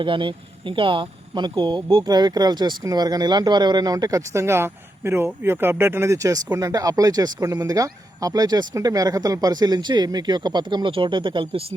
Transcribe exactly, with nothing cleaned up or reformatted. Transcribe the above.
కానీ, ఇంకా మనకు భూ క్రయ విక్రయాలు చేసుకునే వారు కానీ, ఇలాంటి వారు ఎవరైనా ఉంటే ఖచ్చితంగా మీరు ఈ యొక్క అప్డేట్ అనేది చేసుకోండి. అంటే అప్లై చేసుకోండి. ముందుగా అప్లై చేసుకుంటే మీ అర్హతలను పరిశీలించి మీకు ఈ యొక్క పథకంలో చోటు అయితే కల్పిస్తుంది.